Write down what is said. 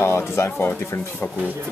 designed for different people group.